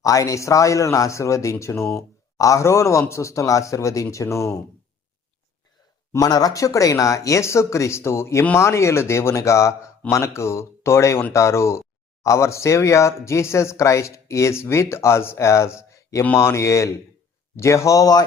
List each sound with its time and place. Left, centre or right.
0.0 s speech: left
6.1 s speech: left